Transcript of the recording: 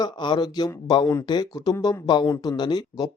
ఆరోగ్యం బావుంటే కుటుంబం బావుంటుందని గొప్ప.